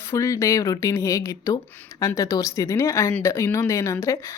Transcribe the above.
Full day routine ಹೇಗಿತ್ತು ಅಂತ ತೋರಿಸ್ತಿದ್ದೀನಿ. And ಇನ್ನೊಂದೇನೆಂದರೆ,